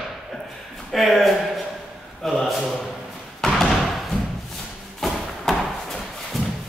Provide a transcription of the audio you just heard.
And a last one.